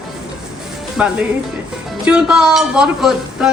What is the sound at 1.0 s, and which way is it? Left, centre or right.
Speech, centre.